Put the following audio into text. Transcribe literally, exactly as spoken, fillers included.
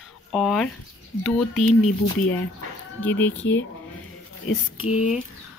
और दो तीन नींबू भी है। ये देखिए इसके।